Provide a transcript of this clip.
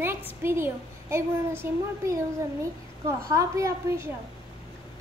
Next video. If you want to see more videos of me, go Hobby Official.